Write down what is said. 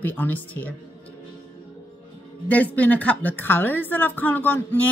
Be honest here. There's been a couple of colours that I've kind of gone,